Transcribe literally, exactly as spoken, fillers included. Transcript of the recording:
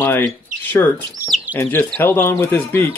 My shirt and just held on with his beak.